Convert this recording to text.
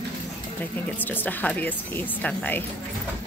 But I think it's just a hobbyist piece done by